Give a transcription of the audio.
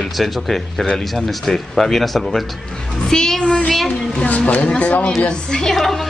El censo que realizan va bien hasta el momento. Sí, muy bien. Parece que vamos bien.